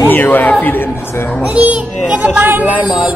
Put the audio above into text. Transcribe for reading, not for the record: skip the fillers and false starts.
Here where I feel it in this. Yeah, so she lime all.